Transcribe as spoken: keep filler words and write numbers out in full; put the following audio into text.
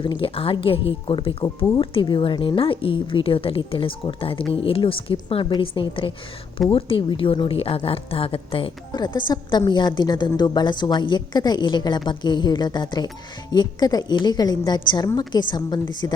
ದೇವನಿಗೆ ಆರ್ಘ್ಯ ಹೇಗೆ ಕೊಡಬೇಕು ಪೂರ್ತಿ ವಿವರಣೆನ ಈ ವಿಡಿಯೋದಲ್ಲಿ ತಿಳಿಸ್ಕೊಡ್ತಾ ಇದ್ದೀನಿ. ಎಲ್ಲೂ ಸ್ಕಿಪ್ ಮಾಡಬೇಡಿ ಸ್ನೇಹಿತರೆ, ಪೂರ್ತಿ ವಿಡಿಯೋ ನೋಡಿ, ಆಗ ಅರ್ಥ ಆಗುತ್ತೆ. ರಥಸಪ್ತಮಿಯ ದಿನದಂದು ಬಳಸುವ ಎಕ್ಕದ ಎಲೆಗಳ ಬಗ್ಗೆ ಹೇಳೋದಾದರೆ, ಎಕ್ಕದ ಎಲೆಗಳಿಂದ ಚರ್ಮಕ್ಕೆ ಸಂಬಂಧಿಸಿದ.